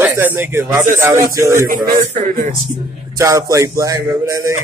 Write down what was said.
What's that nigga Robert Downey Jr., bro? Trying to play black, remember that nigga?